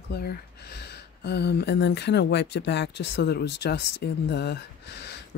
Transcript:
And then kind of wiped it back just so that it was just in the